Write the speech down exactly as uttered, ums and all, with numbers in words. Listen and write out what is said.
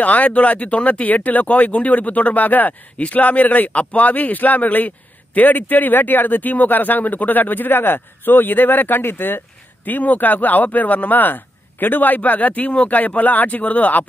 ஆயிரத்தி தொள்ளாயிரத்தி தொண்ணூத்தி எட்டுல கோவை குண்டுவெடிப்பு தொடர்பாக இஸ்லாமியர்களை அப்பாவி இஸ்லாமியர்களை தேடி தேடி வேட்டையாடுது திமுக அரசாங்கம் என்று குற்றச்சாட்டு வச்சிருக்காங்க. சோ இதை வேற கண்டித்து திமுகவுக்கு அவப்பேர் வரணுமா? கெடுவாய்ப்பாக திமுக எப்பெல்லாம் ஆட்சிக்கு வருதோ.